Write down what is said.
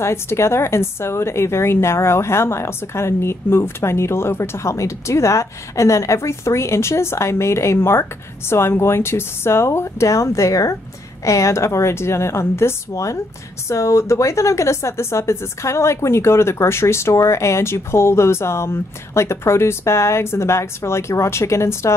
Sides together and sewed a very narrow hem. I also kind of moved my needle over to help me to do that. And then every 3 inches I made a mark, so I'm going to sew down there, and I've already done it on this one. So the way that I'm going to set this up is it's kind of like when you go to the grocery store and you pull those like the produce bags and the bags for like your raw chicken and stuff.